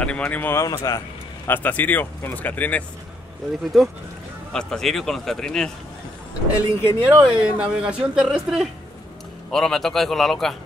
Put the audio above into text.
Ánimo, ánimo, vámonos hasta Sirio con los Catrines. Ya dijo, ¿y tú? Hasta Sirio con los Catrines. El ingeniero en navegación terrestre. Ahora me toca, dijo la loca.